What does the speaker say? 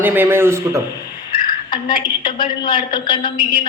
మేమే చూసుకుంటాం. అన్న ఇష్టపడిన వాడితో కన్నా మిగిలిన.